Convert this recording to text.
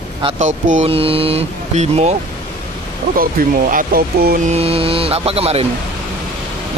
Ataupun Bimo. Oh, kok Bimo ataupun apa kemarin?